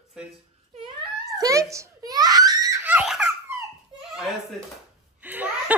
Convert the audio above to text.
Seç. Seç. Ayaz seç.